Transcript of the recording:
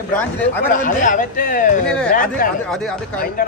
பிரான்ச்ல அவர் வந்து அது அது அது.